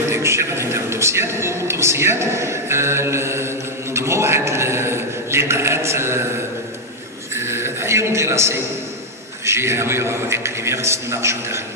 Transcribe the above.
داك الشيء غادي نديرو توصيات وتوصيات ننظموا هاد اللقاءات يوم دراسي جهوي او اقليمي خص نناقشوا داخل.